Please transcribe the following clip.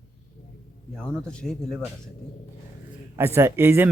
এখনো তো সেই ফ্লেভার আছে। আচ্ছা, এই যে।